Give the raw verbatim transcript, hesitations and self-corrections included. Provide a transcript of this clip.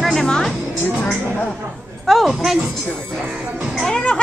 Turn them on? You turn them on. Oh, can I don't know how.